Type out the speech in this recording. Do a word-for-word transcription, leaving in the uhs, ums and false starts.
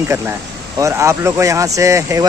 करना है। और आप लोग को यहाँ से एक बार।